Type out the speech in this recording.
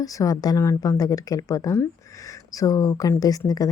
So అద్దాల మండపం దగ్గరికి వెళ్ళిపోతాం. సో కనిపిస్తుంది కదా.